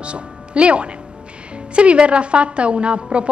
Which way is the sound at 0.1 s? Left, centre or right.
Right.